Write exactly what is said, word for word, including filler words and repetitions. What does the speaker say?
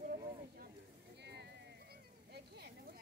I can't.